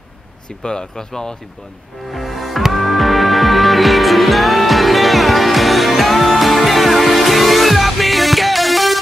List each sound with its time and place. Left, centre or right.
0.7 s speech: left
2.0 s music: centre